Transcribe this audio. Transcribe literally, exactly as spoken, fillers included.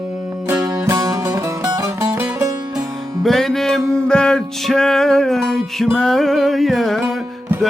Benim dert çekmeye.